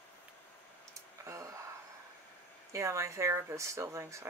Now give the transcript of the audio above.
Yeah, my therapist still thinks